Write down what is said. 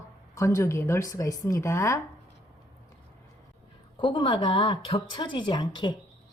건조기에 넣을 수가 있습니다. 고구마가 겹쳐지지 않게.